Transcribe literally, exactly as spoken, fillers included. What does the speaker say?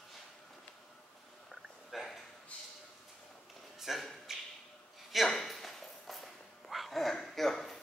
Back. Sit. Heel. Heel.